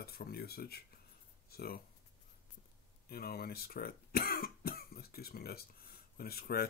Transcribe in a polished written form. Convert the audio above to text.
From usage. So, you know, when you scratch, excuse me guys, when you scratch.